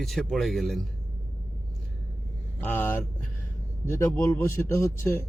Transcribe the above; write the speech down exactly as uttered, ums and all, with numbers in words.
পিছে পড়ে গেলেন। আর যেটা বলবো সেটা হচ্ছে।